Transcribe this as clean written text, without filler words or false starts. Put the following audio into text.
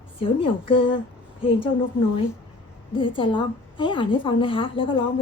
เสียวเหนียวเกอเพลงเจ้านกน้อย เดี๋ยวจะร้องให้อ่านให้ฟังนะคะ แล้วก็ร้องไป